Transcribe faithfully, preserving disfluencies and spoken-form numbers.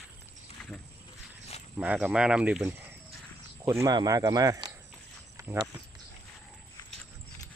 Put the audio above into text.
หมากับมานำดิบุญ คนมาหมากับมานะครับ